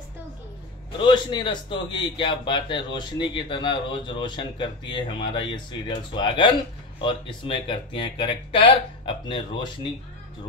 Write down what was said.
रोशनी रस्तोगी। क्या बात है, रोशनी की तरह रोज रोशन करती है हमारा ये सीरियल सुहागन, और इसमें करती हैं करेक्टर अपने रोशनी।